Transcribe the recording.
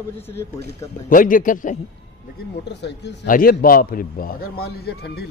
बजे चलिए, कोई दिक्कत नहीं। कोई दिक्कत नहीं। लेकिन मोटरसाइकिल से अरे बाप रे बाप। अगर मान लीजिए ठंडी।